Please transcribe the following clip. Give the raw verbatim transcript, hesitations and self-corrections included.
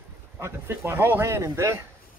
I can fit my whole hand in there.